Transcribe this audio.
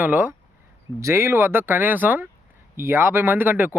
Jail వద్ద కనీసం 50 మంది కంటే ఎక్కువ.